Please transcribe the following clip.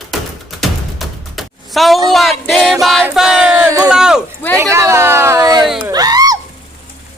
สวัสดี my friend พวกเรา เวกบอย